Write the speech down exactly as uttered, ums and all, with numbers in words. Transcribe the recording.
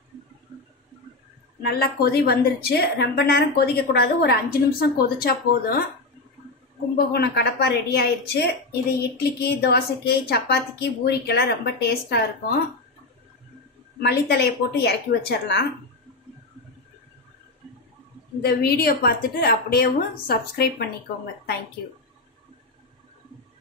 நல்லா கொதி வந்துருச்சு. ரொம்ப நேரம் கொதிக்கக்கூடாது, ஒரு அஞ்சு நிமிஷம் கொதிச்சா போதும். கும்பகோணம் கடப்பா ரெடி ஆயிடுச்சு. இது இட்லிக்கு, தோசைக்கு, சப்பாத்திக்கு, பூரிக்கெல்லாம் ரொம்ப டேஸ்ட்டாக இருக்கும். மல்லித்தலையை போட்டு இறக்கி வச்சிடலாம். இந்த வீடியோ பார்த்துட்டு அப்படியேவும் சப்ஸ்கிரைப் பண்ணிக்கோங்க. Thank you.